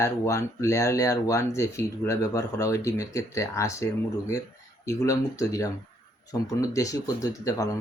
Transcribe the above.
Layer one যে ফিডগুলো ব্যবহার করা হয় ডিমের ক্ষেত্রে, হাঁসের, মুরগের, এগুলো মুক্ত দিলাম। সম্পূর্ণ দেশীয় পদ্ধতিতে পালন।